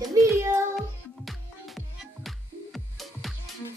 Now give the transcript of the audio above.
The video.